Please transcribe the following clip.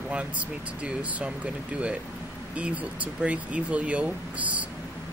Wants me to do, so I'm going to do it. Evil, to break evil yokes.